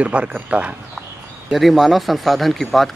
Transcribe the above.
निर्भर करता है। यदि मानव संसाधन की बात।